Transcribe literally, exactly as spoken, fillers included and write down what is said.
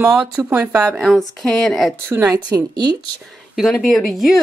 Small two point five ounce can at two nineteen each. You're gonna be able to use